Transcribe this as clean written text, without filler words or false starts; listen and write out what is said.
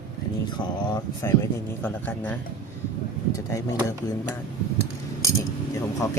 อันนี้ขอใส่ไว้ในนี้ก่อนแล้วกันนะ จะได้ไม่เลอะพื้นบ้าน นี่เดี๋ยวผมขอแกะ